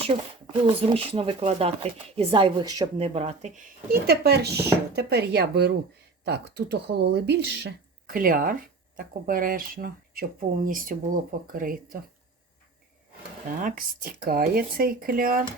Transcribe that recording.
Щоб було зручно викладати і зайвих, щоб не брати. І тепер що? Тепер я беру, так, тут охололи більше, кляр, так обережно, щоб повністю було покрито. Так, стікає цей кляр.